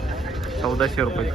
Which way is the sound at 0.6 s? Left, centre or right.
Centre.